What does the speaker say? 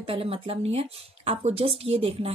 पहले मतलब नहीं है, आपको जस्ट ये देखना।